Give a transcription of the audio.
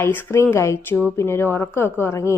Ice cream കഴിച്ചു. പിന്നെ ഒരു ഉറക്കമൊക്കെ ഉറങ്ങി.